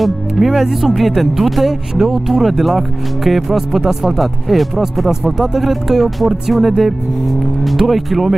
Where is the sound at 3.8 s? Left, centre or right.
Centre.